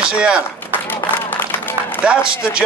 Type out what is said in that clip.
Louisiana. That's the